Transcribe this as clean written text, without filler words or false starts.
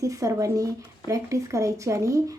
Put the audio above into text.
तीच सर्वांनी प्रॅक्टिस करायची आणि.